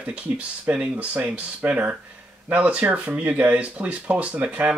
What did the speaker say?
To keep spinning the same spinner. Now let's hear from you guys. Please post in the comments.